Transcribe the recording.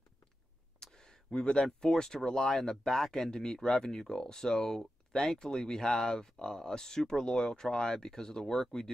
We were then forced to rely on the back end to meet revenue goals. So thankfully, we have a super loyal tribe because of the work we do.